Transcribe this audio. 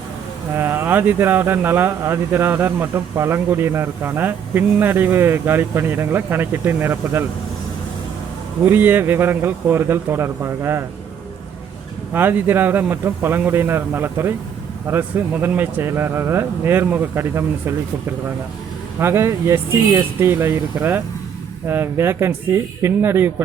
ஆதிதிராவிடர் மற்றும் பழங்குடியினருக்கான பின்னடைவு காலி பணியிடங்களை கணக்கிட்டு நிரப்புதல், உரிய விவரங்கள் கோருதல் தொடர்பாக ஆதிதிராவிடர் மற்றும் பழங்குடியினர் நலத்துறை அரசு முதன்மைச் செயலாளர் நேர்முக கடிதம்னு சொல்லி கொடுத்துருக்குறாங்க. ஆக எஸ்சி எஸ்டியில் இருக்கிற வேக்கன்சி பின்னடைவு.